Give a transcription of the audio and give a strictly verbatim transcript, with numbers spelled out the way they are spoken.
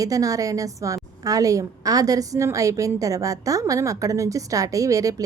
వేదనారాయణ స్వామి ఆలయం. ఆ దర్శనం అయిపోయిన తర్వాత మనం అక్కడ నుంచి స్టార్ట్ అయ్యి వేరే ప్లేస్.